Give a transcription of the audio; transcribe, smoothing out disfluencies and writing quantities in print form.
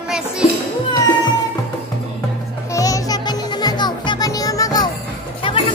Messi. Siapa nih nama kau? Siapa nih nama kau? Siapa nama?